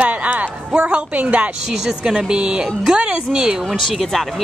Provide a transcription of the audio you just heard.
But we're hoping that she's just going to be good as new when she gets out of here.